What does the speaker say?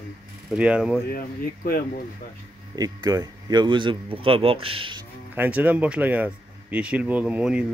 1,5 oy. 1,5, 2 oy ham bo'ldi почти. 2 oy. Yo o'zi buqa boqish qanchadan boshlagansiz? 5 yil bo'ldimi, 10 yil?